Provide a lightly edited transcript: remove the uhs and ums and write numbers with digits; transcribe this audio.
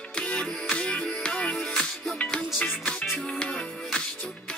Didn't even notice, no punches that to roll with. You.